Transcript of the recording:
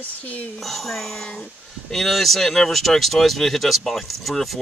It's huge, man. You know, they say it never strikes twice, but it hit us about like 3 or 4.